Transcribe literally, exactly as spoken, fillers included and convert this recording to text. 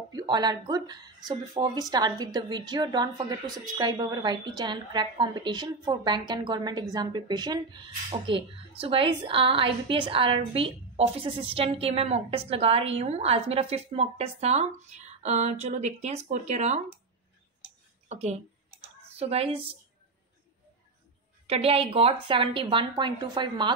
Hope you all are good. So before we start with the video, don't forget to subscribe our Y T channel Crack Competition for bank and government exam preparation. Okay, so guys, uh, I B P S R R B office assistant के मैं mock test लगा रही हूँ। आज मेरा fifth mock test था। uh, चलो देखते हैं score क्या रहा। Okay, so guys, today I got seventy-one point two five marks.